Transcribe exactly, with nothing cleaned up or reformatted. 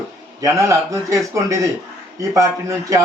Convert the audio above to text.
జనాలు అర్థం చేసుకోండి. ఇది ఈ పార్టీ నుంచి.